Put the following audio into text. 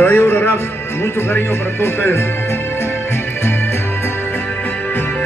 Radio Urará, mucho cariño para todos ustedes.